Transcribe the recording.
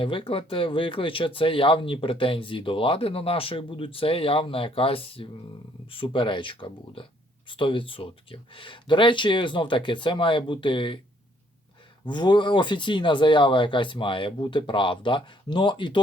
Викличе, це явні претензії до влади до нашої будуть, це явна якась суперечка буде. 100%. До речі, знов таки, це має бути офіційна заява якась має бути, правда. Но і то.